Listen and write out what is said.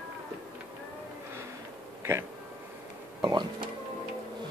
Okay. One.